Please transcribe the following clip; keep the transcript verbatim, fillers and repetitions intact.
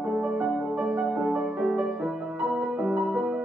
(no speech)